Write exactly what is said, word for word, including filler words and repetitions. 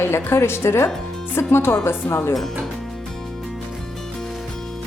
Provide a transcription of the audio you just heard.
Ile karıştırıp sıkma torbasına alıyorum.